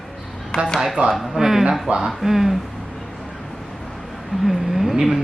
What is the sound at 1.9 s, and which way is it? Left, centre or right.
Speech, right.